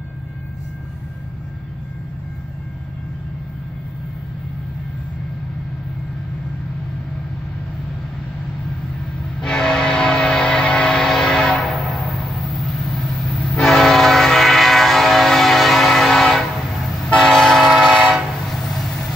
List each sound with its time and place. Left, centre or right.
9.4 s vehicle: centre
11.1 s train: centre
11.6 s vehicle: centre
13.6 s train: centre
18.4 s vehicle: centre